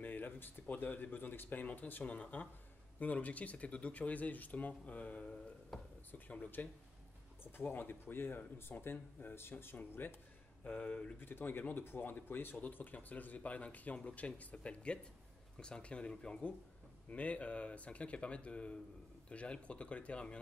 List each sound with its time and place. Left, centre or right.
0.0 s speech: left
6.6 s speech: left
10.6 s speech: left
11.1 s speech: left
12.5 s speech: left